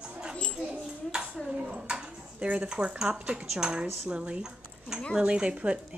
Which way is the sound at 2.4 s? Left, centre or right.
Right.